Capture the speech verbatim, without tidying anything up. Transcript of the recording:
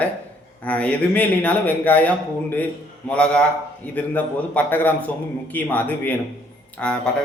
எதுவுமே இல்லைனாலும் வெங்காயம், பூண்டு, மிளகா இது இருந்தால் போதும். பட்டை கிராம்பு சோம்பு முக்கியமாக அது வேணும். பட்டை.